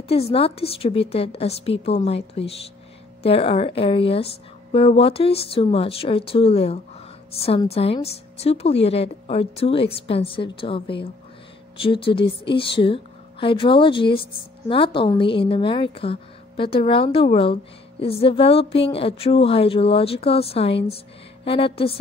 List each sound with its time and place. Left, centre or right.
0.1 s a woman's voice: left